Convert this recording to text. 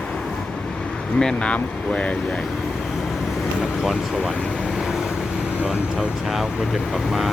แม่น้ำแควใหญ่ นครสวรรค์ ตอนเช้าๆก็จะประมา